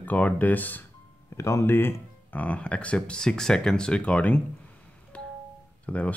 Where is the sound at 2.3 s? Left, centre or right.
Left.